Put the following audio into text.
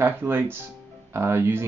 Calculates using